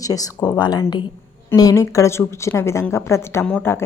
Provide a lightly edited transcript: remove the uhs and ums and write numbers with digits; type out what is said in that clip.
చేసుకోవాలండి. నేను ఇక్కడ చూపించిన విధంగా ప్రతి టమోటాకి.